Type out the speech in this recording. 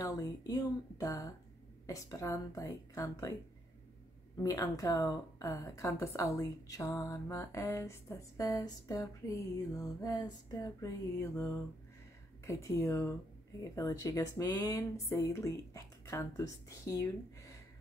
Al li iom da esperantaj kantoj. Mi ankaŭ kantas al li "Ĉarma estas vesperbrilo, vesperbrilo", kaj tio ege feliĉigas min, se li ekkantus tiun.